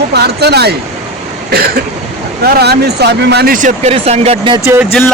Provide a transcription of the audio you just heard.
खूप अडचण आहे. तर आम्ही स्वाभिमानी शेतकरी संघटनेचे जिल्हा.